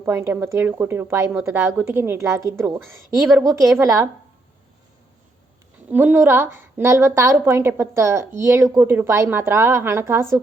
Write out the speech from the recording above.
.87 ಕೋಟಿ ರೂಪಾಯಿ ಮೊತ್ತದ ಗುತ್ತಿಗೆ ನೀಡಲಾಗಿದ್ದರೂ ಈವರೆಗೂ ಕೇವಲ 346.77 ಕೋಟಿ ರೂಪಾಯಿ ಮಾತ್ರ ಹಣಕಾಸು.